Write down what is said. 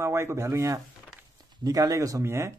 Vaiko value यहाँ निकालेको छौँ। यहाँ।